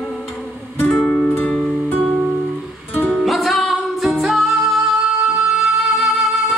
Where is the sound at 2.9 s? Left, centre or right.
Left.